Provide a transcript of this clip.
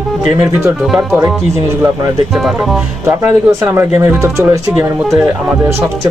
গেমের ভিতর ঢোকার পরে কি জিনিসগুলো আপনারা দেখতে পারবেন। তো আপনারা দেখতে পাচ্ছেন আমরা গেমের ভিতর চলে এসেছি। গেমের মধ্যে আমাদের সবচেয়ে